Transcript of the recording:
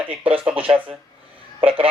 એક પ્રશ્ન પૂછાશે. પ્રકરણ.